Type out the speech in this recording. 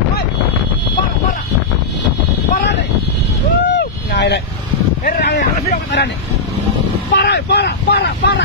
Para, para. Para ne'e. Nai, nai. Para, para, para, para.